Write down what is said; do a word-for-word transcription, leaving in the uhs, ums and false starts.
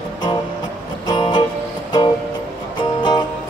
(no speech)